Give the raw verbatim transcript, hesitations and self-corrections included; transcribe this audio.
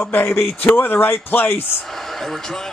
Baby. Two in the right place. They were trying.